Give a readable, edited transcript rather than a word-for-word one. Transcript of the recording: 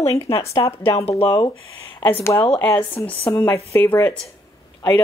Link Nutstop down below, as well as some of my favorite items.